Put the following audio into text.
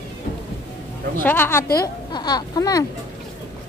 Sợ à à tứ à à come on.